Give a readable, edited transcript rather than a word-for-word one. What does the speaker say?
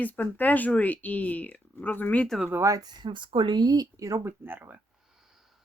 І збентежує, і, розумієте, вибиває з колії і робить нерви.